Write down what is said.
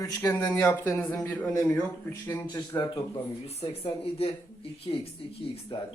Üçgenden yaptığınızın bir önemi yok. Üçgenin iç açılar toplamı 180 idi. 2x, 2x daha.